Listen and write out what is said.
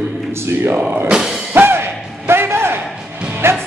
Hey, baby! Let's